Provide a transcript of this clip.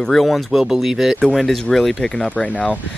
The real ones will believe it. The wind is really picking up right now.